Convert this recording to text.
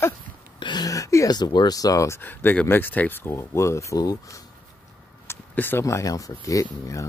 He has the worst songs. Nigga, mixtape score wood, fool. It's somebody I'm forgetting, yo.